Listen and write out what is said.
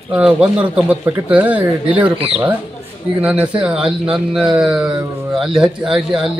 190 packet delivery ಕೊಟ್ರ. ಈಗ ನನ್ನ ಹೆಸರು ಅಲ್ಲಿ, ನನ್ನ ಅಲ್ಲಿ ಹಚ್ಚಿ ಅಲ್ಲಿ.